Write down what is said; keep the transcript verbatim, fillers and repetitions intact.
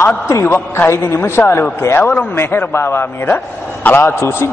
రాత్రి ఒక్క ఐదు నిమిషాలు కేవలం మెహర్ బాబా మీద అలా చూసి.